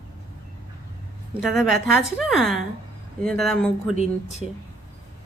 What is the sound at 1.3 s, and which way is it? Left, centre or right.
A woman's voice, centre.